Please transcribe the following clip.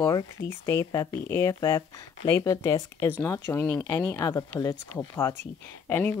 Categorically state that the EFF Labour Desk is not joining any other political party. Any.